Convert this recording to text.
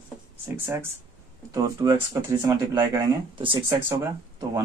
6x, तो 2x को 3 से मल्टीप्लाई करेंगे तो 6x होगा, तो 1।